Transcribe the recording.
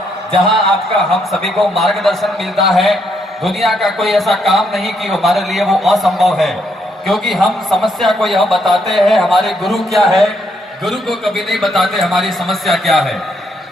जहां आपका हम सभी को मार्गदर्शन मिलता है। दुनिया का कोई ऐसा काम नहीं कि हमारे लिए वो असंभव है, क्योंकि हम समस्या को यह बताते हैं हमारे गुरु क्या है, गुरु को कभी नहीं बताते हमारी समस्या क्या है।